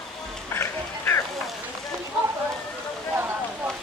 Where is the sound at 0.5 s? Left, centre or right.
Left.